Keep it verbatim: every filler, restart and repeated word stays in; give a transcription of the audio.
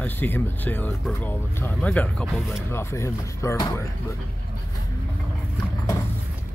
I see him at Saylorsburg all the time. I got a couple of things off of him to start with, but.